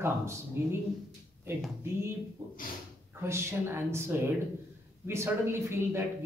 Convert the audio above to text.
Comes, meaning a deep question answered, we suddenly feel that.